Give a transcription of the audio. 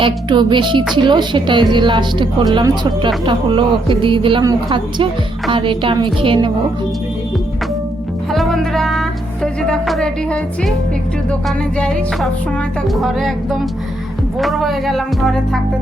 একটু বেশি ছিল, সেটাই যে লাস্টে করলাম, ছোট্ট একটা হলো, ওকে দিয়ে দিলাম, ও খাচ্ছে, আর এটা আমি খেয়ে নেব। হ্যালো বন্ধুরা, তো যে দেখো রেডি হয়েছি, একটু দোকানে যাই। সব সময় তো ঘরে একদম বোর হয়ে গেলাম ঘরে থাকতে।